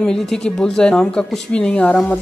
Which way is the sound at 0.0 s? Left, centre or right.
Centre.